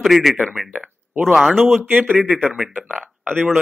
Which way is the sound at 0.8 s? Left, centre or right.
Centre.